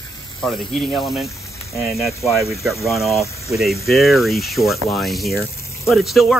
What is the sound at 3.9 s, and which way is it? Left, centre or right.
Speech, centre.